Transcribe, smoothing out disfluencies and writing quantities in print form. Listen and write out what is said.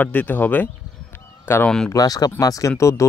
দিতে হবে, কারণ গ্লাস কাপ মাছ কিন্তু।